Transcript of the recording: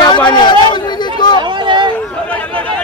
पानी।